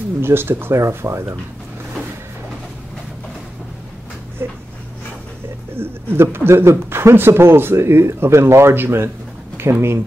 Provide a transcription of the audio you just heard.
Just to clarify them. The principles of enlargement can mean